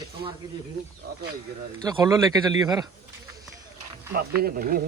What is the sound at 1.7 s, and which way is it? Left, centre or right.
Speech, centre.